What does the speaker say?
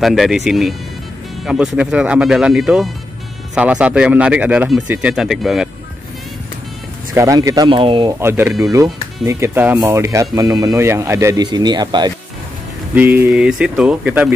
Dari sini. Kampus Universitas Ahmad Dahlan itu salah satu yang menarik adalah masjidnya cantik banget. Sekarang kita mau order dulu. Ini kita mau lihat menu-menu yang ada di sini apa aja. Di situ kita